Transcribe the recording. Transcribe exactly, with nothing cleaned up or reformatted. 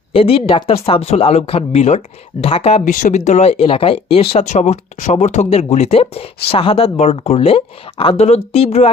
এদিন ডাক্তার শামসুল আলম খান মিলন ঢাকা বিশ্ববিদ্যালয় এলাকায় এরশাদ সমর্থকদের গুলিতে শাহাদাত বরণ করলে আন্দোলন তীব্র।